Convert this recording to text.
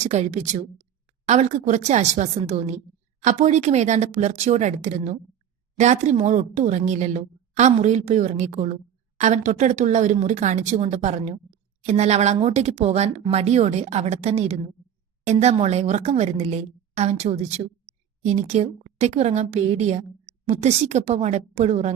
കഴിപ്പിച്ചു. അവൾക്ക് കുറച്ച് ആശ്വാസം തോന്നി. അപ്പോഴേക്കും ഏതാണ്ട് പുലർച്ചയോടടുത്തിരുന്നു. രാത്രി മോൾ ഒട്ടും ഉറങ്ങിയില്ലല്ലോ, ആ മുറിയിൽ പോയി ഉറങ്ങിക്കോളൂ, അവൻ തൊട്ടടുത്തുള്ള ഒരു മുറി കാണിച്ചുകൊണ്ട് പറഞ്ഞു. എന്നാൽ അവൾ അങ്ങോട്ടേക്ക് പോകാൻ മടിയോടെ അവിടെ തന്നെ ഇരുന്നു. എന്താ മോളെ, ഉറക്കം വരുന്നില്ലേ? അവൻ ചോദിച്ചു. എനിക്ക് ഒറ്റയ്ക്ക് ഉറങ്ങാൻ പേടിയാ, മുത്തശ്ശിക്കൊപ്പമാണ് എപ്പോഴും.